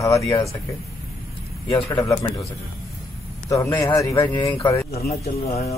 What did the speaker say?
बढ़ावा दिया जा सके या उसका डेवलपमेंट हो सके। तो हमने यहाँ रीवा इंजीनियरिंग कॉलेज धरना चल रहा है।